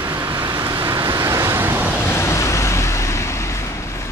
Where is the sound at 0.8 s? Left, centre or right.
Right.